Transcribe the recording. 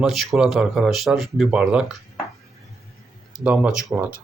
Çikolata arkadaşlar, bir bardak damla çikolata.